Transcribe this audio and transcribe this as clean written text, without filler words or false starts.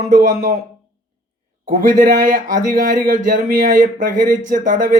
കൊണ്ടുവന്നു. കുപിതരായ അധികാരികൾ ജെറമിയായെ പ്രഹരിച്ച് തടവിൽ.